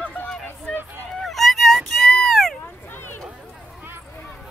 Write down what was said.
Look how cute!